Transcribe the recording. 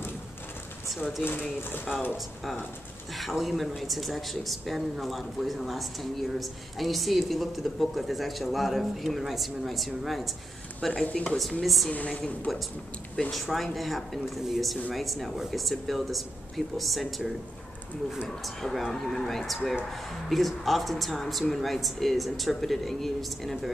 Salaheldin made about how human rights has actually expanded in a lot of ways in the last 10 years. And you see, if you look through the booklet, there's actually a lot of human rights, human rights, human rights. But I think what's missing, and I think what's been trying to happen within the U.S. Human Rights Network, is to build this people-centered movement around human rights, where, because oftentimes human rights is interpreted and used in a very